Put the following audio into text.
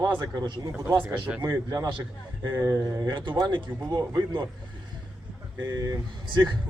Коротше, ну, будь ласка, щоб ми для наших рятувальників було видно всіх.